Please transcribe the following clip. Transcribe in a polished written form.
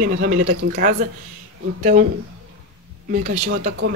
Minha família tá aqui em casa, então minha cachorra tá comendo.